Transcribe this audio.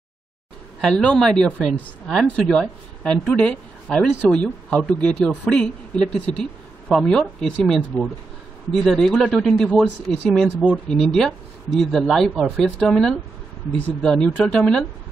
Hello my dear friends, I am Sujoy and today I will show you how to get your free electricity from your AC mains board. This is the regular 220 volts AC mains board in India. This is the live or phase terminal. This is the neutral terminal.